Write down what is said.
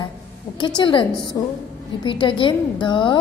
Okay children, so repeat again. The.